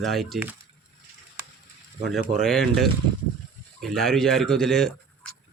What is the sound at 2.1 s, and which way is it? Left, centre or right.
Speech, centre.